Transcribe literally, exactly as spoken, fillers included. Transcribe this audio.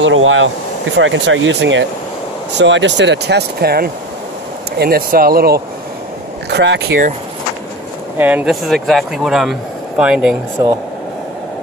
A little while before I can start using it. So I just did a test pan in this uh, little crack here, and this is exactly what I'm finding. So.